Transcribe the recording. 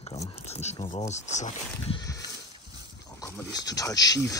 Komm, Zündschnur raus, zack. Oh, guck mal, die ist total schief.